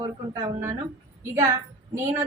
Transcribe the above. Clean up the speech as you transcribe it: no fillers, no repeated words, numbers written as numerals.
కోరుకుంటా ఉన్నాను. ఇక నేను.